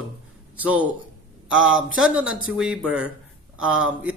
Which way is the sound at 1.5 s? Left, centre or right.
Right.